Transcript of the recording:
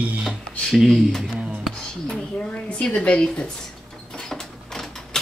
Chi. Chi. See if the Betty fits.